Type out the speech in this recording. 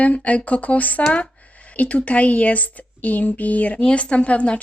kokosa i tutaj jest imbir. Nie jestem pewna,